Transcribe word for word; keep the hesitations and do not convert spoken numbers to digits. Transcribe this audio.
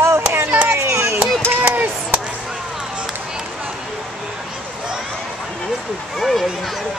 Go, Henry! Troopers!